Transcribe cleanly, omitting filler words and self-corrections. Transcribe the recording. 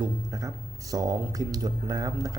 นะครับ2พิมพ์หยดน้ำนะครับ